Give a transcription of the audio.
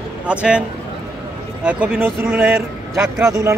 আছেন কবি নজরুলের ঝাঁকড়া।